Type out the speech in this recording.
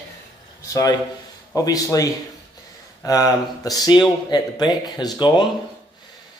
So obviously the seal at the back has gone.